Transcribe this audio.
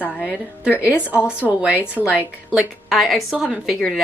Side. There is also a way to like I still haven't figured it